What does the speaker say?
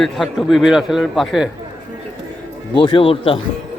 থাকতো বিবি রাসেলের পাশে বসে পড়তাম।